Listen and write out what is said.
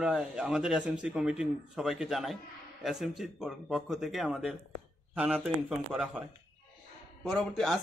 আমাদের SMC committee সবাইকে জানাই, এসএমসির পক্ষ থেকে আমাদের থানাতে ইনফর্ম করা হয়। পরবর্তী আজ।